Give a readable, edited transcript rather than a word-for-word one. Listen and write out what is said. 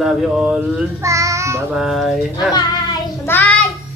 Love you all. Bye. Bye bye. Bye. Bye.